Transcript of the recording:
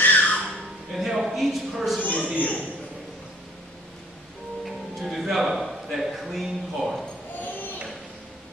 And help each person in here to develop that clean heart.